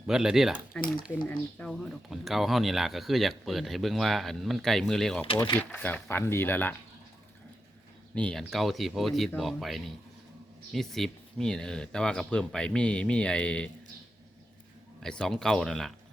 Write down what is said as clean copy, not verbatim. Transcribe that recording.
เบิดเลยดิล่ะ อันนี้เป็นอันเก่าเฮาดอก อันเก่าเฮานี่ล่ะก็คืออยากเปิดให้เบิ่งว่าอันมันใกล้มือเลขออกพระอาทิตย์ก็ฝันดีแล้วล่ะ นี่อันเก่าที่พระอาทิตย์บอกไปนี่ มี10มีเออ แต่ว่าก็เพิ่มไปมีไอ้29นั่นล่ะ